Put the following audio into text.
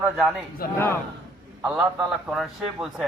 আমরা জানি? আল্লাহ তাআলা কোরআন শরীফ বলছেন।